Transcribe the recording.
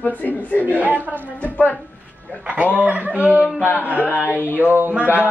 Cepat sini, sini. Cepat. Om pimpa alayong.